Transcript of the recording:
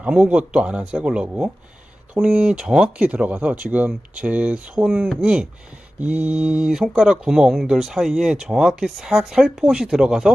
아무것도 안 한 새 글러브. 손이 정확히 들어가서 지금 제 손이 이 손가락 구멍들 사이에 정확히 싹 살포시 들어가서.